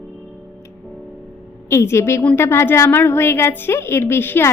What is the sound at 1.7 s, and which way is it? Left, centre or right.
Speech, left.